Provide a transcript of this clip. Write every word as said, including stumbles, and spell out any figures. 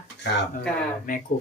ครับ เออแม่ครู